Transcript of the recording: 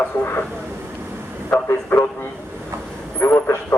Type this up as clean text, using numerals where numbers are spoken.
Tamtej zbrodni było też to,